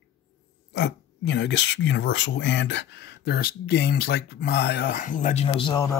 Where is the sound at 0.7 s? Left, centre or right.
Left.